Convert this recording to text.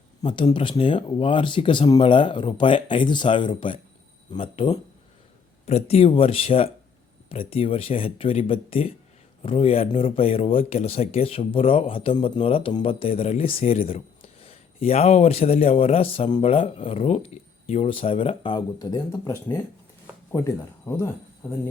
ಮತ್ತೊಂದು ಪ್ರಶ್ನೆ, ವಾರ್ಷಿಕ ಸಂಬಳ ರೂಪಾಯಿ 5,000 ರೂಪಾಯಿ ಮತ್ತು ಪ್ರತಿ ವರ್ಷ ಹೆಚ್ಚುವರಿ ಭತ್ಯೆ ರು 200 ರೂಪಾಯಿ ಇರುವ ಕೆಲಸಕ್ಕೆ ಸುಬ್ಬರಾವ್ 1995ರಲ್ಲಿ ಸೇರಿದರು. ಯಾವ ವರ್ಷದಲ್ಲಿ ಅವರ ಸಂಬಳ ರು 7,000 ಆಗುತ್ತದೆ ಅಂತ ಪ್ರಶ್ನೆ ಕೊಟ್ಟಿದ್ದಾರೆ, ಹೌದಾ? ಅದನ್ನು.